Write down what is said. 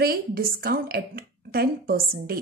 Trade discount at 10%.